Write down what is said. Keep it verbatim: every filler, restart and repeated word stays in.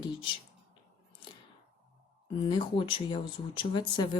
Річ. Не хочу я озвучувати це. Ви